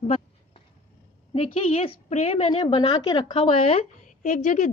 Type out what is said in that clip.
देखिए ये स्प्रे मैंने बना के रखा हुआ है एक जगह।